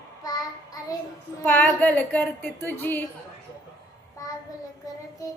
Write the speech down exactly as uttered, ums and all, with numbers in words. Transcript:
पा- अरे. पागल करते तुझी. पागल करते.